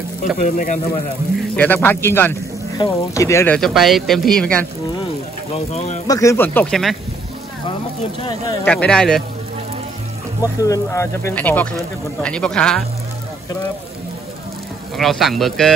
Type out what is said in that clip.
เพลิดเพลินในการทำอาหาร เดี๋ยวสักพักกินก่อน ครับผม กินเดี๋ยวจะไปเต็มที่เหมือนกัน ลองท้องครับ เมื่อคืนฝนตกใช่ไหม เมื่อคืนใช่ จัดไม่ได้เลย เมื่อคืนอาจจะเป็น อันนี้ สองคืนที่ฝนตก อันนี้พ่อค้า ครับ ของเราสั่งเบอร์เกอร์